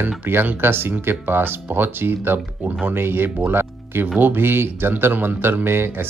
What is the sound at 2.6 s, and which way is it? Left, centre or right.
Speech, right.